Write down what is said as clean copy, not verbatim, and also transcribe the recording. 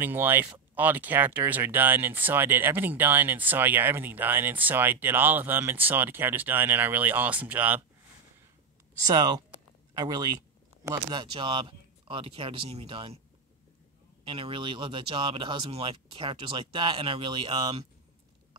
Wife, all the characters are done, and so I did everything done, and so I got everything done, and so I did all of them, and so all the characters done, and I really awesome job. So, I really love that job. All the characters need to be done. And I really love that job, and the husband and wife characters like that, and I really,